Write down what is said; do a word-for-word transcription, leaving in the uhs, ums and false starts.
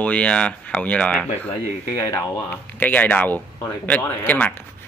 Nuôi hầu như là khác biệt là gì? Cái gai đầu hả? Cái gai đầu, cái, cái mặt.